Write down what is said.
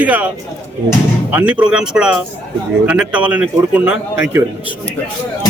అన్ని ప్రోగ్రామ్స్ కూడా కండక్ట్ అవ్వాలని కోరుకున్నా. Thank you very much.